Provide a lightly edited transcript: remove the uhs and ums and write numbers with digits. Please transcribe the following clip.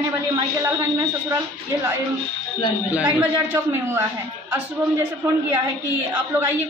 वाली माइके लालगंज में, ससुराल ये लाइन बाजार चौक में हुआ है। आज सुबह में जैसे फ़ोन किया है कि आप लोग आइए।